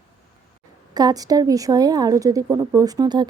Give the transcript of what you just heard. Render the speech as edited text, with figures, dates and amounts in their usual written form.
গাছটার বিষয়ে আরও যদি কোনো প্রশ্ন থাকে।